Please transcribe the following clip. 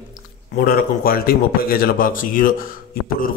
మూడో రకం క్వాలిటీ 30 కేజీల బాక్స్ ఇప్పుడు.